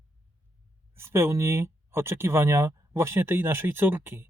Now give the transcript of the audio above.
spełni oczekiwania właśnie tej naszej córki.